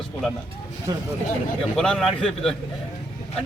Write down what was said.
School అన్న. ఇక పొలాన్ని నాటికి తెప్పిద్దాం. అంటే.